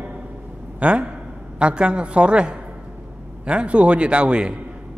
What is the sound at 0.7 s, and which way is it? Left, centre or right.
A man's voice, right.